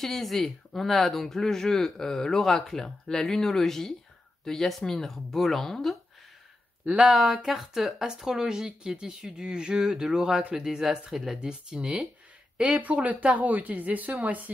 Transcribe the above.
Utilisé, on a donc le jeu l'oracle, la lunologie de Yasmine Boland, la carte astrologique qui est issue du jeu de l'oracle des astres et de la destinée, et pour le tarot utilisé ce mois-ci,